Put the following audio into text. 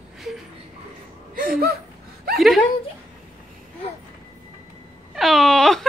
Ira. Oh.